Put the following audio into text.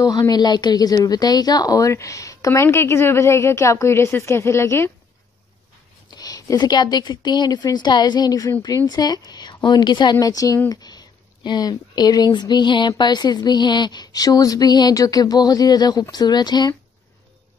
तो हमें लाइक करके ज़रूर बताइएगा और कमेंट करके ज़रूर बताइएगा कि आपको ये ड्रेसेस कैसे लगे। जैसे कि आप देख सकते हैं डिफरेंट स्टाइल्स हैं, डिफरेंट प्रिंट्स हैं और उनके साथ मैचिंग इयररिंग्स भी हैं, पर्सेस भी हैं, शूज़ भी हैं जो कि बहुत ही ज़्यादा खूबसूरत हैं।